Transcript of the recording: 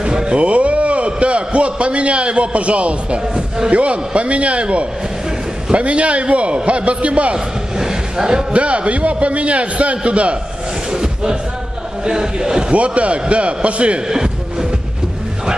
О, так, вот, поменяй его, пожалуйста. И он, поменяй его. Поменяй его. Хай, баскибас. Да, его поменяй, встань туда. Вот так, да, пошли.